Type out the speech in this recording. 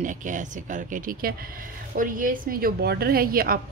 नेक है ऐसे करके, ठीक है। और ये इसमें जो बॉर्डर है ये आपको।